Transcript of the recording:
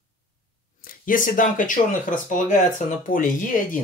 Если дамка черных располагается на поле Е1,